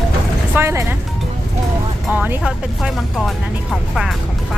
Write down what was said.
สร้อยอะไรนะ อ๋อ นี่เขาเป็นสร้อยมังกรนะ นี่ของฝากของฝาก